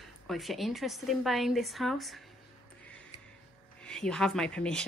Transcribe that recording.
Or if you're interested in buying this house, you have my permission.